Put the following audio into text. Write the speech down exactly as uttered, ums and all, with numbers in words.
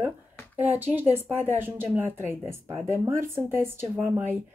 De la cinci de spade ajungem la trei de spade. Marți sunteți ceva mai